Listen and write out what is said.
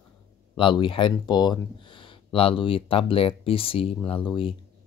Melalui handphone, melalui tablet, PC, melalui